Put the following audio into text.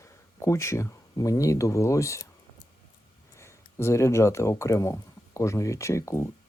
Кучі мені довелось заряджати окремо кожну ячейку.